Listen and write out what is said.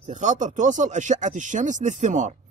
خاطر توصل أشعة الشمس للثمار.